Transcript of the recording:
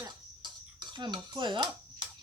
หมดถ้วยแล้ว